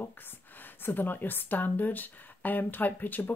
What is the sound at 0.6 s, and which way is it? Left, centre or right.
A woman's voice, left.